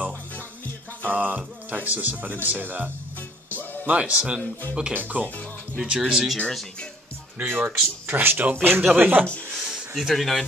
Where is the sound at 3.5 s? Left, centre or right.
Right.